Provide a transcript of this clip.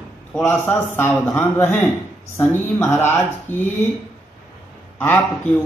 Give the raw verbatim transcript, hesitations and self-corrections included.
थोड़ा सा सावधान रहें। शनि महाराज की आपके।